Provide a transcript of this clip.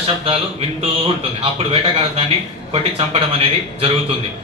శబ్దాలు వింటూ ఉంటుంది. అప్పుడు వేటగాడు దాన్ని కొట్టి చంపడం అనేది జరుగుతుంది.